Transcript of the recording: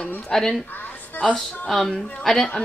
I'm